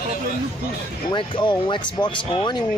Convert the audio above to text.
Um Xbox One, um